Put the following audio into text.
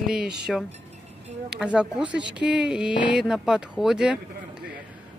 Еще закусочки и на подходе.